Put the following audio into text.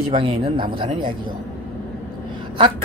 지방에 있는 나무다는 이야기죠. 아까.